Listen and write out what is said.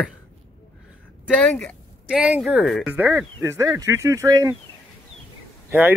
Danger! Is there a choo-choo train? Hey, how you